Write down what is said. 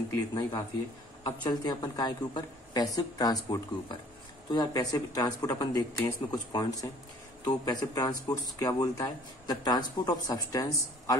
के लिए इतना ही काफी है। अब चलते हैं अपन काय के ऊपर, पैसिव ट्रांसपोर्ट के ऊपर। तो यार पैसिव ट्रांसपोर्ट अपन देखते हैं, इसमें कुछ पॉइंट्स हैं। तो पैसिव ट्रांसपोर्ट क्या बोलता है, the transport of substance.